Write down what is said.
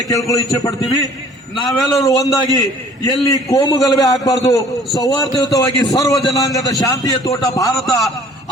ಕೇಳ್ಕೊಳ್ಳೋ ಇಚ್ಛೆ ಪಡ್ತೀವಿ. ನಾವೆಲ್ಲರೂ ಒಂದಾಗಿ ಎಲ್ಲಿ ಕೋಮು ಗಲಭೆ ಆಗಬಾರ್ದು, ಸೌಹಾರ್ದಯುತವಾಗಿ ಸರ್ವ ಜನಾಂಗದ ಶಾಂತಿಯ ತೋಟ ಭಾರತ.